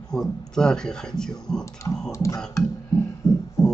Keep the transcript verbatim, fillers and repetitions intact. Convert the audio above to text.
Вот так я хотел, вот, вот так.